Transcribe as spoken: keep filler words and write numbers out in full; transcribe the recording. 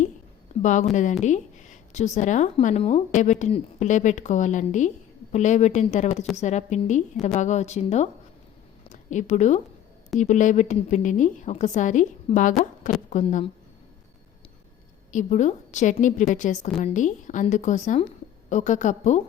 బాగుండదండి. చూసారా, మనము పులియబెట్టి పులియబెట్టుకోవాలండి. పులియబెట్టిన తర్వాత చూసారా పిండి ఎంత బాగా వచ్చిందో. ఇప్పుడు ఈ పులియబెట్టిన పిండిని ఒకసారి బాగా కలుపుకుందాం. ఇప్పుడు చట్నీ ప్రిపేర్ చేసుకుందామండి. అందుకోసం ఒక కప్పు.